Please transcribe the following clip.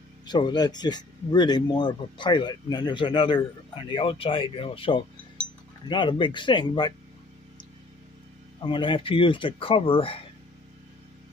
So that's just really more of a pilot. And then there's another on the outside, you know, so not a big thing, but I'm going to have to use the cover.